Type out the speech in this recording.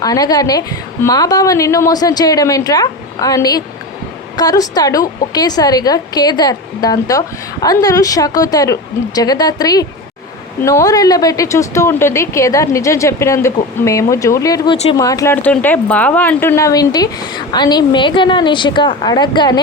అనగానే మా బావ నిన్ను మోసం చేయడం ఏంట్రా అని కరుస్తాడు ఒకేసారిగా కేదార్. దాంతో అందరూ షాక్ అవుతారు. జగదాత్రి నోరెళ్ళబెట్టి చూస్తూ ఉంటుంది కేదార్ నిజం చెప్పినందుకు. మేము జూలియట్ గురించి మాట్లాడుతుంటే బావ అంటున్నావేంటి అని మేఘనా నిషిక అడగగానే.